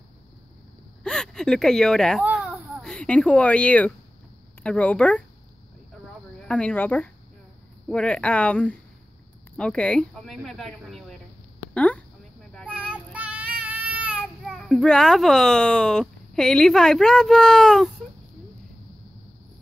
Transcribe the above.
Look at Yoda. And who are you? A robber? A robber, yeah. I mean robber? Yeah. What are, okay. I'll make my bag of money later. Huh? I'll make my bag of money later. Bravo! Hey Levi, bravo!